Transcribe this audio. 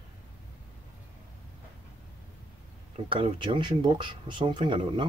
Some kind of junction box or something, I don't know.